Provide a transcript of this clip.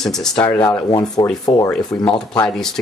Since it started out at 144, if we multiply these